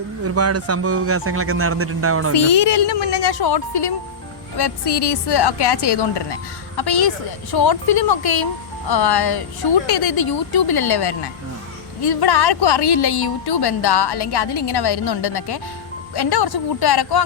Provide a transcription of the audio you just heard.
ഒരുപാട് സംഭവ വികാസങ്ങളൊക്കെ നടന്നിട്ടുണ്ടാവണമല്ലോ. സീരിയലിന് മുന്നേ ഞാൻ short film, web series ഒക്കെയാണ് ചെയ്തുകൊണ്ടിരുന്നത്. അപ്പോൾ ഈ ഷോർട്ട് ഫിലിം ഒക്കെയും ഷൂട്ട് ചെയ്ത് ഇത് യൂട്യൂബിലല്ലേ വരണേ. ഇവിടെ ആർക്കും അറിയില്ല ഈ യൂട്യൂബ് എന്താ, അല്ലെങ്കിൽ അതിലിങ്ങനെ വരുന്നുണ്ടെന്നൊക്കെ. എന്റെ കുറച്ച് കൂട്ടുകാരൊക്കെ.